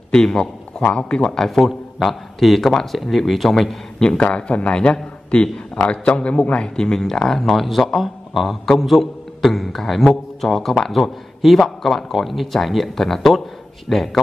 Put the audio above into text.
Tìm hoặc khóa kích hoạt iPhone. Đó, thì các bạn sẽ lưu ý cho mình những cái phần này nhé. Thì trong cái mục này thì mình đã nói rõ công dụng từng cái mục cho các bạn rồi. Hy vọng các bạn có những cái trải nghiệm thật là tốt để các